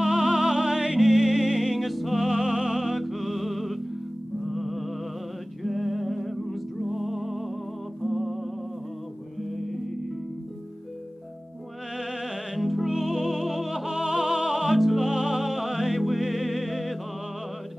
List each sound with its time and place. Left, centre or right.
0.0 s music: centre
2.8 s music: centre
12.0 s music: centre
13.8 s music: centre
15.0 s music: centre